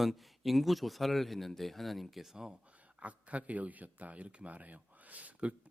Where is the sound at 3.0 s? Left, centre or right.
Right.